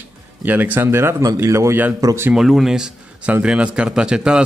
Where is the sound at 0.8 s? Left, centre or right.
Right.